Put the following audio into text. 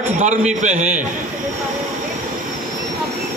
धर्मी पे हैं।